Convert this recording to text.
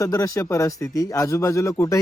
सदृश्य परिस्थिती, आजूबाजूला कुठेही.